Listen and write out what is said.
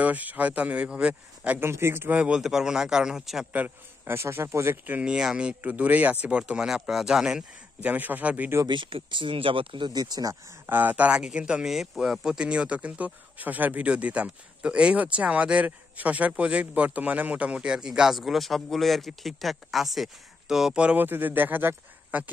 বয়স হয়তো আমি ওইভাবে একদম ফিক্সড ভাবে বলতে পারবো না, কারণ হচ্ছে আপনার শশার প্রজেক্ট নিয়ে আমি একটু দূরেই আছি বর্তমানে। আপনারা জানেন যে আমি শশার ভিডিও বেশ কিছুদিন যাবৎ কিন্তু দিচ্ছি না, তার আগে কিন্তু আমি প্রতিনিয়ত কিন্তু শশার ভিডিও দিতাম। তো এই হচ্ছে আমাদের শশার প্রজেক্ট বর্তমানে মোটামুটি আর কি গাছগুলো সবগুলোই আর কি ঠিকঠাক আছে। তো পরবর্তীতে দেখা যাক।